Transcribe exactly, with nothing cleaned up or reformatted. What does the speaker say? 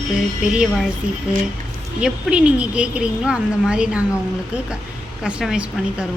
பெரிய வாழை சீப்பு, எப்படி நீங்கள் கேட்குறீங்களோ அந்த மாதிரி நாங்கள் உங்களுக்கு க கஸ்டமைஸ் பண்ணி தருவோம்.